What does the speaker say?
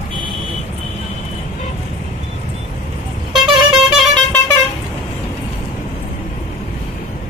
(no speech)